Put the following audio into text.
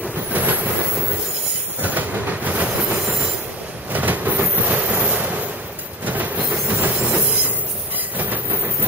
(no speech)